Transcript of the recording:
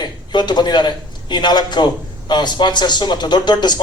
ಇವತ್ತು ಬಂದಿದ್ದಾರೆ. ಈ ನಾಲ್ಕು ಸ್ಪಾನ್ಸರ್ಸ್ ಮತ್ತು ದೊಡ್ಡ ದೊಡ್ಡ.